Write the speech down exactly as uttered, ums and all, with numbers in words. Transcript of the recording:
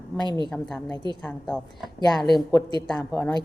ไม่มีคำถามในที่ค้างตอบ อย่าลืมกดติดตามพอน้อย